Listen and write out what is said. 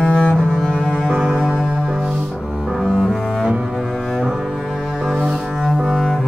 (no speech)